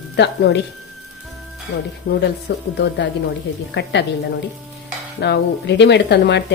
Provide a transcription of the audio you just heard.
ಉದ್ದ ನೋಡಿ ನೋಡಿ, ನೂಡಲ್ಸ್ ಉದ್ದ ಉದ್ದಾಗಿ ನೋಡಿ ಹೇಗೆ ಕಟ್ಟಾಗಲಿಲ್ಲ ನೋಡಿ. ನಾವು ರೆಡಿಮೇಡ್ ತಂದು ಮಾಡ್ತೇವೆ.